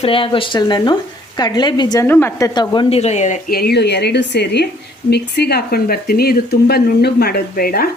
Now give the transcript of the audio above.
Fry ಆಗೋಷ್ಟರಲ್ಲಿ ನಾನು ಕಡಲೆ ಬೀಜನೂ ಮತ್ತು ತಗೊಂಡಿರೋ ಎಳ್ಳು ಎರಡು ಸೇರಿ ಮಿಕ್ಸಿಗೆ ಹಾಕ್ಕೊಂಡು ಬರ್ತೀನಿ. ಇದು ತುಂಬ ನುಣ್ಣಗೆ ಮಾಡೋದು ಬೇಡ.